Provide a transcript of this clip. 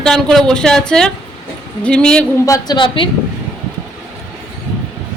টান করে বসে আছে, ঝিমিয়ে ঘুম পাচ্ছে বাপির।